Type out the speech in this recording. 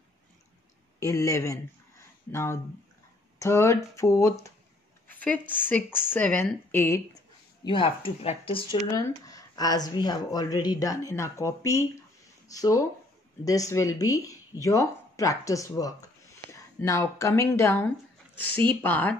11. Now third, fourth, fifth, sixth, seventh, eighth, you have to practice, children, as we have already done in our copy. So this will be your practice work. Now coming down C part.